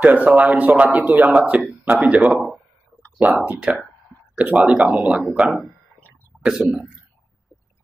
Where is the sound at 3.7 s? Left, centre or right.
Centre.